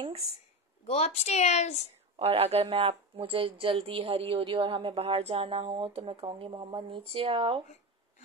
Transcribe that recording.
Go upstairs. और अगर मुझे जल्दी हरी हो रही हो और हमें बाहर जाना हो तो मैं कहूँगी मोहम्मद नीचे आओ।